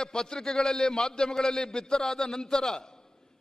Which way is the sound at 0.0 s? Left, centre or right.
Centre.